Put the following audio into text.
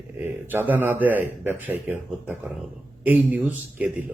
চাঁদা না দেয় ব্যবসায়ীকে হত্যা করা হলো। এই নিউজ কে দিল?